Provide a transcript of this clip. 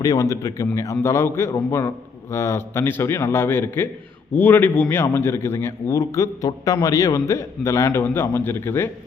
அப்படியே வந்துட்டு இருக்குங்க. அந்த அளவுக்கு ரொம்ப தண்ணி சௌகரியம் நல்லாவே இருக்குது. ஊரடி பூமியாக அமைஞ்சிருக்குதுங்க. ஊருக்கு தொட்ட மாதிரியே வந்து இந்த லேண்டு வந்து அமைஞ்சிருக்குது.